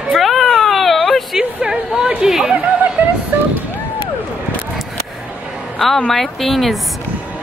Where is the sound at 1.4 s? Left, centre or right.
Centre.